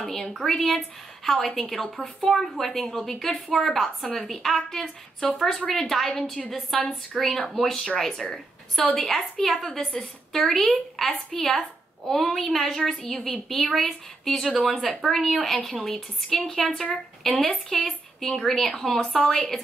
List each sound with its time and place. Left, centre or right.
0.0 s a woman's voice: centre